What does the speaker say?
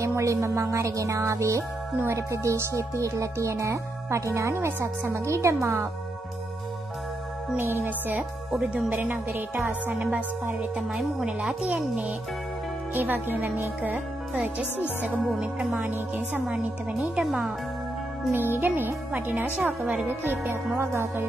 මුලින්ම මං අරගෙන ආවේ නුවර ප්‍රදේශයේ පිහිටලා තියෙන වටිනා නිවසක් සමග ඉඩමක්. මේ නිවස උඩුදුම්බර නගරයට ආසන්න බස් පාරේ තමයි මුහුණලා තියෙන්නේ. ඒ වගේම මේක පර්චස් 20ක භූමි ප්‍රමාණයකින් සමන්විත වන ඉඩමක්. මේ ඉඩමේ වටිනා ශාක වර්ග කීපයක්ම වගා කරලා.